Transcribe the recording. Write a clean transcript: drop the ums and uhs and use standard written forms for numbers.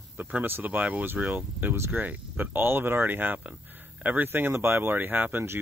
The premise of the Bible was real. It was great. But all of it already happened. Everything in the Bible already happened.